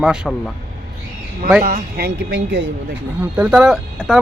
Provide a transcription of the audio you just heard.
মাশাআল্লাহ ভাই, হ্যাঙ্কি প্যাঙ্কি হয়ে যাবো দেখলে। তাহলে তার।